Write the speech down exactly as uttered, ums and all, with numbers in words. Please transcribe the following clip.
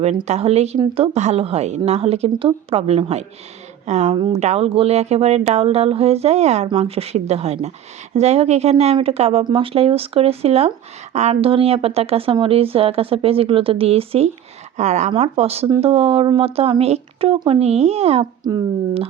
তাহলেই কিন্তু ভালো হয়, না হলে কিন্তু প্রবলেম হয়। ডাউল গলে একেবারে ডাউল ডাউল হয়ে যায় আর মাংস সিদ্ধ হয় না। যাই হোক, এখানে আমি একটু কাবাব মশলা ইউজ করেছিলাম, আর ধনিয়া পাতা, কাঁচামরিচ, কাঁচা পেঁয়াজ এগুলো তো দিয়েছি। আর আমার পছন্দর মতো আমি একটুখানি।